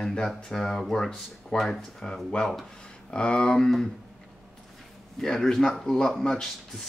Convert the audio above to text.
And that works quite well. Yeah, there's not a lot much to